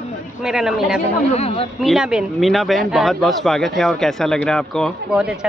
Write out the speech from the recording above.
मेरा नाम Meena Ben. Meena Ben. Meena बहन, बहुत बहुत स्वागत है और कैसा लग रहा है आपको? बहुत अच्छा।